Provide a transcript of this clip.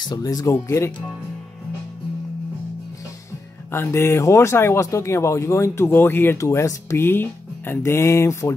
So let's go get it. And the horse I was talking about, you're going to go here to SP, and then for